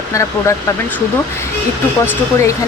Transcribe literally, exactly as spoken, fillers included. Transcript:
আপনারা প্রোডাক্ট পাবেন। শুধু একটু কষ্ট করে এখানে।